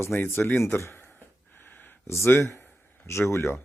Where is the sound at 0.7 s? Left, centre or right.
Left.